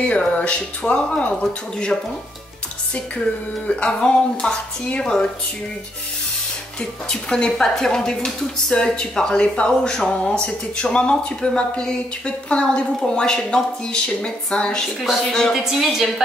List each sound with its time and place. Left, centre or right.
0.0 s a woman's voice: left
2.9 s a woman's voice: left
6.8 s a woman's voice: centre
15.0 s a woman's voice: centre